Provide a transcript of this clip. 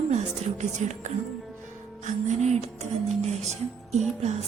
Plaster ഒട്ടിച്ചെടുക്കണം. അങ്ങനെ എടുത്ത് വന്നതിന് ശേഷം ഈ